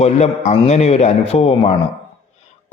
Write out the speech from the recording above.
കൊല്ലം അങ്ങനെയൊരു അനുഭവമാണ്.